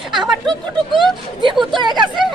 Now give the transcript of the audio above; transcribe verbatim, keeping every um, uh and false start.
আমার টুকু টুকু জীবিত হয়ে গেছে।